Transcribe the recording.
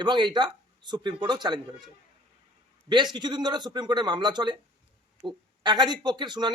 এবং এইটা supreme কোর্টেও challenge হয়েছে। বেশ কিছুদিন ধরে সুপ্রিম কোর্টে মামলা চলে, একাধিক পক্ষের শুনানি।